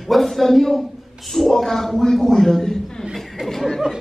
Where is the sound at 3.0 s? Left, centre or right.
Centre.